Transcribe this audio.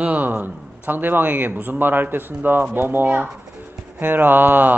상대방에게 무슨 말 할 때 쓴다? 뭐뭐 해라.